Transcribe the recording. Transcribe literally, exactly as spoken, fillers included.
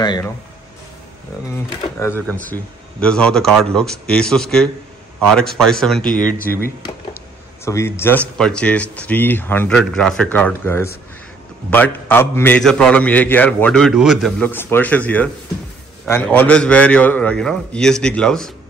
You know, and as you can see, this is how the card looks. Asus के R X five seventy eight G B. So we just purchased three hundred graphic card, guys. But अब major problem ये है कि यार, what do we do with them? Look, Sparsh is here, and always wear your uh, you know E S D gloves.